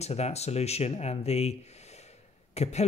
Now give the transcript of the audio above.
that solution, and the capillary